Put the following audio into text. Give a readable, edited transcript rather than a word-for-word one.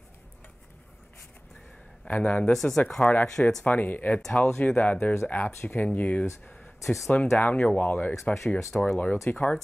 And then this is a card, actually it's funny, it tells you that there's apps you can use to slim down your wallet, especially your store loyalty cards.